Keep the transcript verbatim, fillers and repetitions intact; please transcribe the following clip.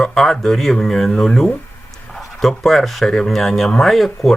А дорівнює нулю, то перше рівняння має корінь.